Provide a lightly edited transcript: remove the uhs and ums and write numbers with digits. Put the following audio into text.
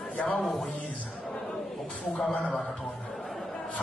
Yabawa obuyinza okufuuka abaana ba Katonda.